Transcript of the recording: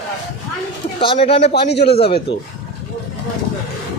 কানে টানে পানি চলে যাবে তো।